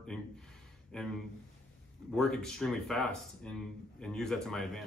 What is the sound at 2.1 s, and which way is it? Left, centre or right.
Speech, centre.